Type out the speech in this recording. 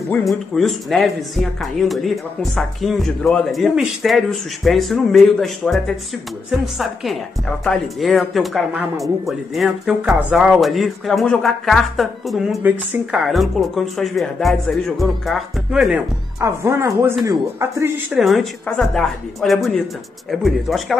Muito com isso, nevezinha caindo ali, ela com um saquinho de droga ali, o mistério e o suspense no meio da história até te segura. Você não sabe quem é. Ela tá ali dentro, tem um cara mais maluco ali dentro, tem um casal ali, eles vão jogar carta, todo mundo meio que se encarando, colocando suas verdades ali, jogando carta. No elenco, a Vanna Rose Liu, atriz estreante, faz a Darby. Olha, é bonita, é bonita. Eu acho que ela